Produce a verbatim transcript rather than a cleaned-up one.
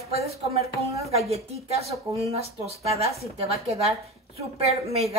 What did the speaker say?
Puedes comer con unas galletitas o con unas tostadas y te va a quedar súper mega.